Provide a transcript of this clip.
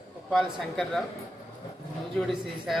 Uppala Shankarrao, Nuzvid Shri.